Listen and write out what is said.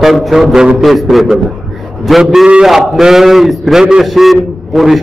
জমিতে স্প্রে করবেন। যদি আপনি স্প্রে মেশিন পরিষ্কার